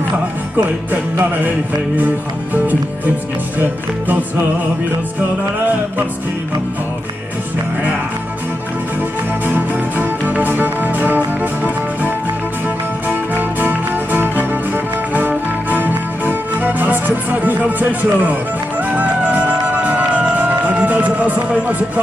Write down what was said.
Kolejkę nalej, hej, ha, kielichy wznieście, to zrobi doskonale morskim opowieść. Na skrzypcach Michał Cieślok, na gitarze basowej Maciek.